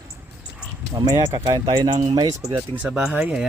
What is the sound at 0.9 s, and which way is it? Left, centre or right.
Speech, right.